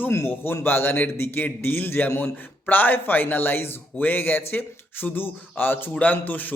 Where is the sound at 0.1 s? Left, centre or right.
Left.